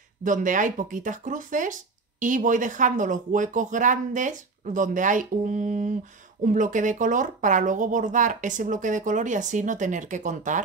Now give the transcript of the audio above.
Donde hay poquitas cruces y voy dejando los huecos grandes donde hay un bloque de color para luego bordar ese bloque de color y así no tener que contar.